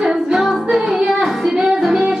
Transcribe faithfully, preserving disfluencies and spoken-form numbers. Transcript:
Звезды я себе замечу.